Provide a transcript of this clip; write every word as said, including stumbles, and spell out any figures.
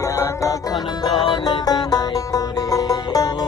তখন বলে বিনয় করে।